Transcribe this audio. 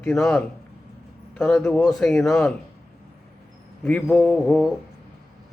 தனது ஓசையினால், விபோகோ.